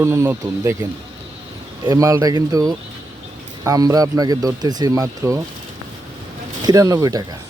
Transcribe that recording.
নতুন। দেখেন এই মালটা কিন্তু আমরা আপনাকে ধরতেছি মাত্র 93 টাকা।